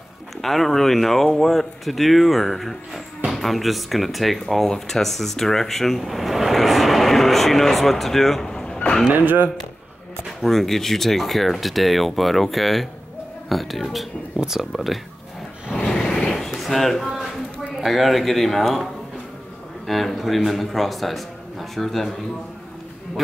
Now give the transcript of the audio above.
I don't really know what to do, or I'm just gonna take all of Tessa's direction because, you know, she knows what to do. Ninja, we're gonna get you taken care of today, old bud, okay? Hi, dude. What's up, buddy? She said I gotta get him out and put him in the cross ties. Not sure what that means.